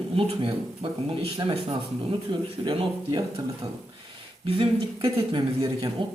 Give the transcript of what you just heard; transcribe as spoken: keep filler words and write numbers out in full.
Unutmayalım. Bakın, bunu işlem esnasında unutuyoruz. Şuraya not diye hatırlatalım. Bizim dikkat etmemiz gereken o.